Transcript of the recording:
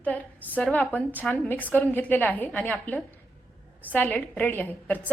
तर सर्व आपण छान मिक्स करून घेतलेलं आहे आणि आपलं सॅलेड रेडी आहे. तर.